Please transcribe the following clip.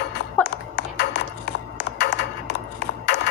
What?